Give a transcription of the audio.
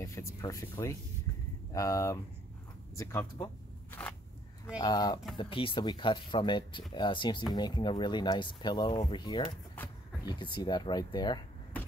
It fits perfectly. Is it comfortable? The piece that we cut from it seems to be making a really nice pillow over here. You can see that right there.